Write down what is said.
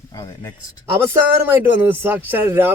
അതെ, നെക്സ്റ്റ്. അവസാനമായിട്ട് വന്നത് സാക്ഷാൽ.